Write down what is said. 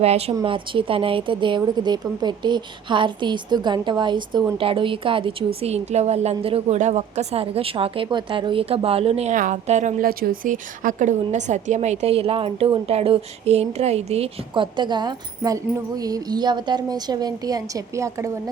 వేషం మార్చి తనైతే దేవుడికి దీపం పెట్టి హారతి ఇస్తూ గంట వాయిస్తూ ఉంటాడు. ఇక అది చూసి ఇంట్లో వాళ్ళందరూ కూడా ఒక్కసారిగా షాక్ అయిపోతారు. ఇక బాలుని అవతారంలో చూసి అక్కడ ఉన్న సత్యం అయితే ఇలా అంటూ ఉంటాడు, ఏంట్రా ఇది కొత్తగా నువ్వు ఈ అవతారం వేసావేంటి అని చెప్పి అక్కడ ఉన్న.